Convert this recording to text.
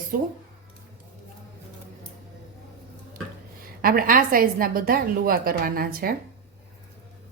આપણે આ સાઈઝના બધા લુવા કરવાના છે.